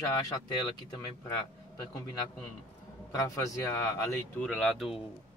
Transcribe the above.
Já acha a tela aqui também para combinar com, para fazer a leitura lá do.